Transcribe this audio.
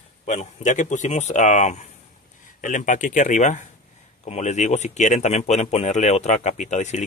Bueno, ya que pusimos el empaque aquí arriba, como les digo, si quieren también pueden ponerle otra capita de silicona.